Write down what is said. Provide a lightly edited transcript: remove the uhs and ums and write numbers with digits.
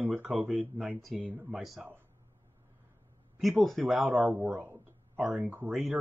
With COVID-19 myself. People throughout our world are in greater